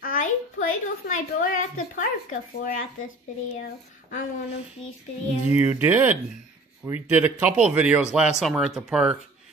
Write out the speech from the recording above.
I played with my brother at the park before at this video, on one of these videos. You did. We did a couple of videos last summer at the park.